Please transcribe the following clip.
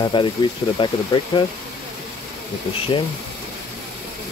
I've added grease to the back of the brake pad with the shim.